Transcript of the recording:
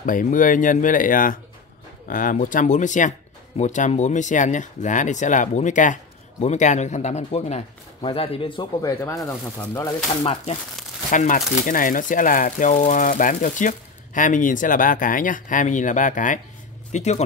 70 nhân với lại 140 cm, 140 cm nhé. Giá thì sẽ là 40k, 40k cho cái khăn tắm Hàn Quốc như này. Ngoài ra thì bên shop có về cho bác là dòng sản phẩm đó là cái khăn mặt nhé. Khăn mặt thì cái này nó sẽ là theo bán theo chiếc, 20.000 sẽ là ba cái nhá, 20.000 là ba cái. Kích thước của